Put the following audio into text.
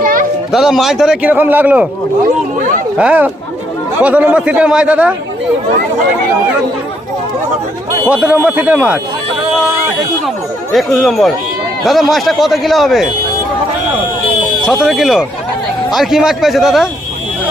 দাদা, মাছ ধরে কিরকম লাগলো? হ্যাঁ, কত নম্বর সিটের মাছ দাদা? কত নম্বর সিটের মাছ? 21 নম্বর। দাদা, মাছটা কত কিলো হবে? 17 কিলো। আর কি মাছ পেয়েছে দাদা?